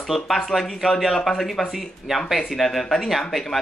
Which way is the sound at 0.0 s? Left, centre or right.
Centre.